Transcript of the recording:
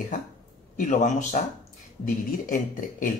Y lo vamos a dividir entre el